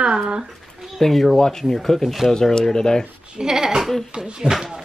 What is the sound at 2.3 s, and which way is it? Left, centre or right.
Speech, centre.